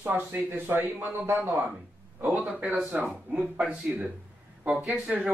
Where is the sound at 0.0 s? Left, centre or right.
Right.